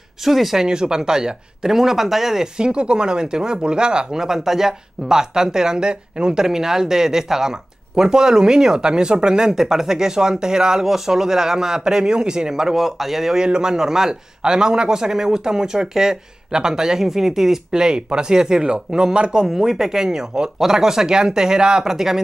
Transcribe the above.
Su diseño y su pantalla. Tenemos una pantalla de 5,99 pulgadas, una pantalla bastante grande en un terminal de esta gama. Cuerpo de aluminio, también sorprendente, parece que eso antes era algo solo de la gama premium y sin embargo a día de hoy es lo más normal. Además, una cosa que me gusta mucho es que la pantalla es Infinity Display, por así decirlo, unos marcos muy pequeños. Otra cosa que antes era prácticamente